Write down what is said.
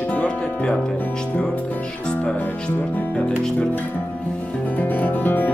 Четвертая, пятая, четвертая, шестая, четвертая, пятая, четвертая.